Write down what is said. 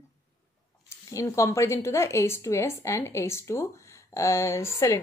in comparison to the H2S and H2 selenium.